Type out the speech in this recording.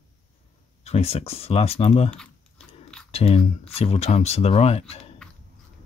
26, last number. Turn several times to the right.